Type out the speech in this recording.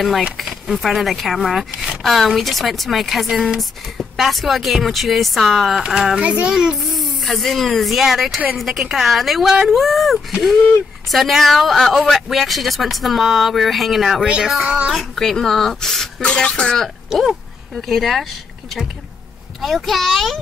Like in front of the camera. We just went to my cousin's basketball game, which you guys saw. Cousins, yeah, they're twins, Nick and Kyle, and they won. Woo! So now, we actually just went to the mall. We were hanging out. We were there for Great Mall. We were there for. Oh, okay, Dash. Can you check him? Are you okay?